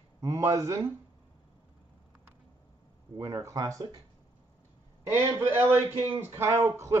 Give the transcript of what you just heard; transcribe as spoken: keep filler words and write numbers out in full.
Muzzin, Winter Classic. And for the L A Kings, Kyle Clifford.